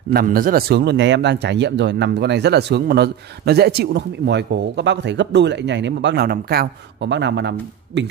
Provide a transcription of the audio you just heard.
Nằm nó rất là sướng luôn, nhà em đang trải nghiệm rồi, nằm con này rất là sướng mà nó dễ chịu, nó không bị mỏi cổ. Các bác có thể gấp đôi lại này nếu mà bác nào nằm cao, còn bác nào mà nằm bình.